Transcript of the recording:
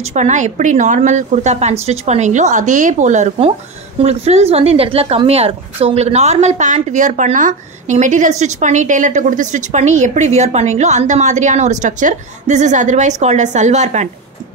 பண்ணால் எப்படி normal kurta pant stitch பண்ணுவீங்களோ அதே போல் இருக்கும். உங்களுக்கு ஃப்ரில்ஸ் வந்து இந்த இடத்துல கம்மியாக இருக்கும். ஸோ உங்களுக்கு normal pant wear பண்ணால் நீங்கள் மெட்டீரியல் ஸ்டிச் பண்ணி டெய்லர்கிட்ட கொடுத்து ஸ்டிச் பண்ணி எப்படி வியர் பண்ணுவீங்களோ அந்த மாதிரியான ஒரு structure. This is otherwise called a salwar pant.